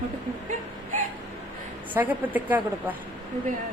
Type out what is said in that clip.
சகப்பு திக்கா கொடுப்பா. இது.